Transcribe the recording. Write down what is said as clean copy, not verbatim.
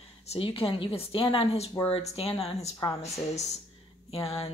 So you can stand on his word, stand on his promises, and